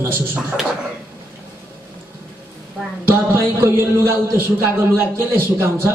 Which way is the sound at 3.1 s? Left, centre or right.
Right.